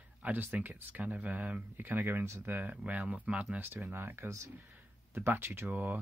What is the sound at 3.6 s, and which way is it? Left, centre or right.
Speech, right.